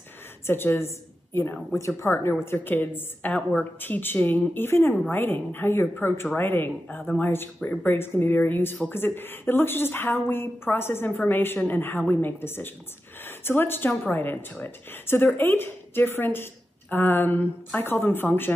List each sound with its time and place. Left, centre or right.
0.5 s a woman's voice: left
2.4 s a woman's voice: left